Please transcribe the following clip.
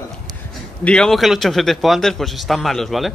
Digamos que los chausetes antes pues están malos, ¿vale?